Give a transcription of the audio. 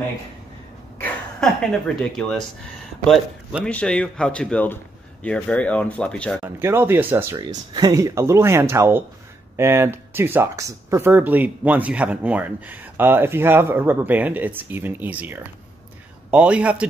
Make kind of ridiculous, but let me show you how to build your very own FloppyChuck. Get all the accessories, a little hand towel, and two socks, preferably ones you haven't worn. If you have a rubber band, it's even easier. All you have to